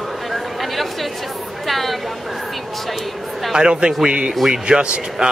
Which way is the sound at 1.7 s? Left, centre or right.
Centre.